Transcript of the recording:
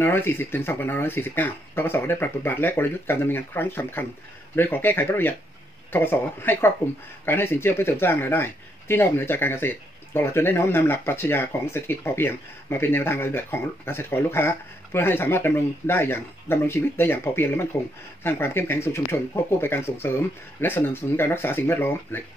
2540 ถึง 2549 ธกสได้ปรับบทบาทและกลยุทธ์การดำเนินงานครั้งสำคัญ โดยขอแก้ไขพระราชบัญญัติธกสให้ครอบคลุมการให้สินเชื่อเพื่อเสริมสร้างรายได้ที่นอกเหนือจากการเกษตร ตลอดจนได้น้อมนำหลักปรัชญาของเศรษฐกิจพอเพียงมาเป็นแนวทางการปฏิบัติของเกษตรกรลูกค้า เพื่อให้สามารถดำรงชีวิตได้อย่างพอเพียงและมั่นคง สร้างความเข้มแข็งสู่ชุมชนควบคู่ไปการส่งเสริม และสนับสนุนการรักษาสิ่งแวดล้อมและ